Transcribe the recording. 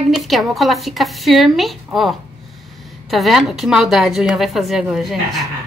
Significa, a cola fica firme, ó. Tá vendo? Que maldade o Ian vai fazer agora, gente.